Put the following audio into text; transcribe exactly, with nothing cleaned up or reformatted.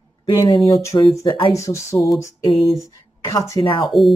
Being in your truth, the Ace of Swords is cutting out all